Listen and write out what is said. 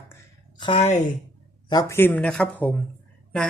ค่าย รักพิมพ์นะครับผมนะ